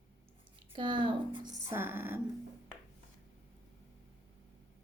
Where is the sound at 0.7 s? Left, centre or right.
Centre.